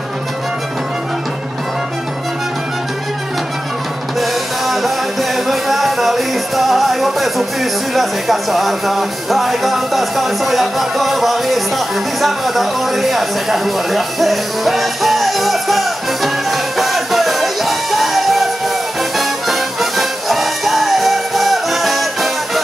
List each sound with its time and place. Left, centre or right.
4.2 s music: centre
7.9 s speech: centre
19.1 s music: centre